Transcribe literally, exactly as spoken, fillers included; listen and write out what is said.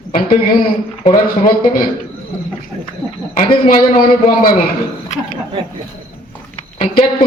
आणि ते घेऊन फोडायला सुरुवात करले. आधीच माझ्या नावाने बॉम्ब आहे म्हणले आणि त्यात.